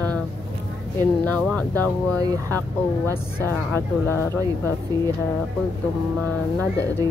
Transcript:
Inna wa'dallahi haqqun was-sa'atu la raiba fiha. Qultum ma nadri.